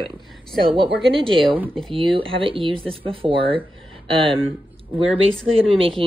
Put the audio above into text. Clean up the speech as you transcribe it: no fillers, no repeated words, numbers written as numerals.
So what we're gonna do, if you haven't used this before, we're basically gonna be making